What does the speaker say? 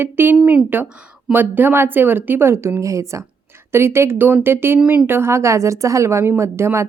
3 मिनटं मध्यम आचेवरती परतून घ्यायचा. तर इथे एक 2 ते 3 मिनटं हा गाजरचा हलवा मी मध्यम.